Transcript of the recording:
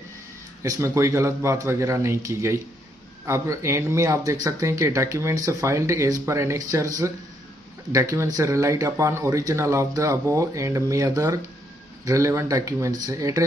इसमें कोई गलत बात वगैरह नहीं की गई। अब एंड में आप देख सकते हैं कि documents filed as per annexures, documents relied upon original of the above and may other relevant documents. Address।